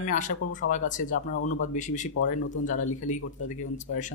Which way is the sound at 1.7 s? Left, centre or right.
Left.